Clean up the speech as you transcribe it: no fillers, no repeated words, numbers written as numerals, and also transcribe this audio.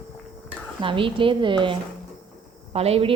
நான் வீட்டிலேயே இது பழையபடி.